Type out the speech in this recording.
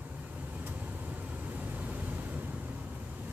(no speech)